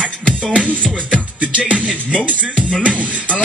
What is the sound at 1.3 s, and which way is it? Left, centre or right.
Music, right.